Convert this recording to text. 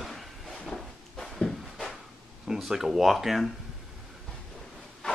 It's almost like a walk-in.